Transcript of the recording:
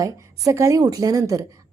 सकाळी उठल्यानंतर.